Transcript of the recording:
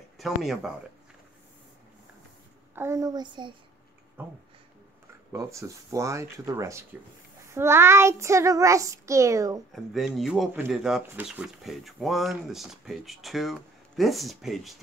Tell me about it. I don't know what it says. Oh. Well, it says fly to the rescue. Fly to the rescue. And then you opened it up. This was page 1. This is page 2. This is page